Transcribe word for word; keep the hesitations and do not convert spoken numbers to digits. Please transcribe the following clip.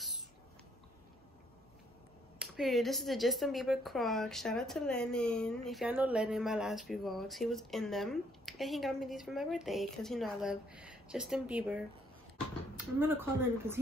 Period. This is the Justin Bieber Croc. Shout out to Lennon. If y'all know Lennon, my last few vlogs, he was in them. And he got me these for my birthday because he know I love Justin Bieber. I'm gonna call Lennon because he